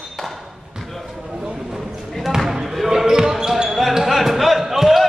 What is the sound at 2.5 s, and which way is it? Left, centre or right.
Basketball bounce, centre.